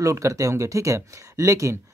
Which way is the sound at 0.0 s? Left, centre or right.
Right.